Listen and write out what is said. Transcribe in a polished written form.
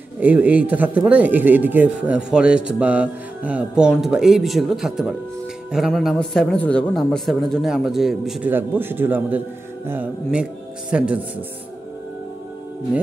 এইটা থাকতে পারে, এদিকে ফরেস্ট বা পন্ড বা এই বিষয়গুলো থাকতে পারে। এখন আমরা নাম্বার 7-এ চলে যাব। নাম্বার 7-এর জন্য আমরা যে বিষয়টি রাখবো সেটি হলো আমাদের মেক সেন্টেন্সেস।